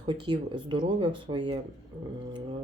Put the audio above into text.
Хотів здоров'я своє.